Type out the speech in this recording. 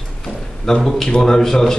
남북 기본합의서.